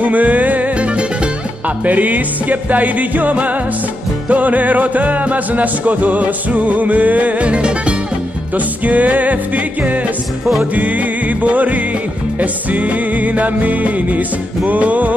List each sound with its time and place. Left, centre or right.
0.0 s music: right
10.6 s music: right